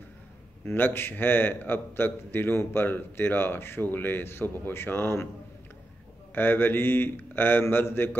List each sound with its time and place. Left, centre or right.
0.7 s a man's voice: left
6.3 s a man's voice: left